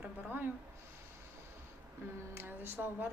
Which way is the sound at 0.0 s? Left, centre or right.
Right.